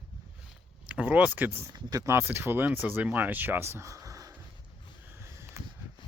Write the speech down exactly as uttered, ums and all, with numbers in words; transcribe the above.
В розкид п'ятнадцять хвилин це займає часу.